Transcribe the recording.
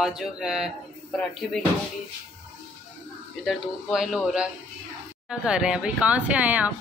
आज जो है पराठे बेलूँगी, इधर दूध बॉयल हो रहा है। क्या कर रहे हैं भाई, कहाँ से आए हैं आप?